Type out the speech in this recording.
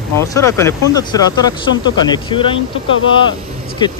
おそらくね、混雑するアトラクションとかね、Q ラインとかはつけて。